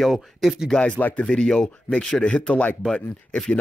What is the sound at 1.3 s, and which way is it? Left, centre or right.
Speech, centre.